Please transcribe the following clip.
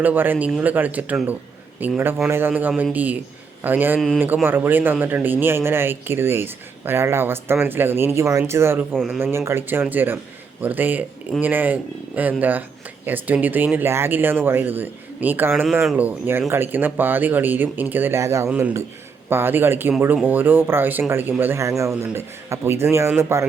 പറയാം, നിങ്ങൾ കളിച്ചിട്ടുണ്ടോ? നിങ്ങളുടെ ഫോൺ ഏതാണെന്ന് കമൻറ്റ് ചെയ്യ്. അത് ഞാൻ നിങ്ങൾക്ക് മറുപടിയും തന്നിട്ടുണ്ട്. ഇനി അങ്ങനെ അയക്കരുത് ഗൈസ്. ഒരാളുടെ അവസ്ഥ മനസ്സിലാക്കുക. നീ എനിക്ക് വാങ്ങിച്ചു താ ഒരു ഫോൺ, എന്നാൽ ഞാൻ കളിച്ച് കാണിച്ചു തരാം. വെറുതെ ഇങ്ങനെ എന്താ S23-ന് ലാഗില്ല എന്ന് പറയരുത്. നീ കാണുന്നതാണല്ലോ, ഞാൻ കളിക്കുന്ന പാതി കളിയിലും എനിക്കത് ലാഗ് ആവുന്നുണ്ട്. പാതി കളിക്കുമ്പോഴും ഓരോ പ്രാവശ്യം കളിക്കുമ്പോഴും അത് ഹാങ് ആവുന്നുണ്ട്. അപ്പോൾ ഇത് ഞാൻ ഒന്ന് പറഞ്ഞു.